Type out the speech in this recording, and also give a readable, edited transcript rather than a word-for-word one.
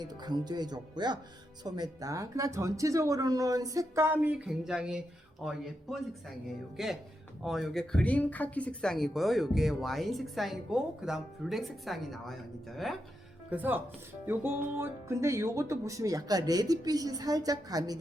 또 강조해 줬고요. 소매딱. 그다음 전체적으로는 색감이 굉장히 예쁜 색상이에요. 요게 그린 카키 색상이고요. 요게 와인 색상이고, 그 다음 블랙 색상이 나와요, 언니들. 그래서 요거, 근데 요것도 보시면 약간 레드빛이 살짝 가미.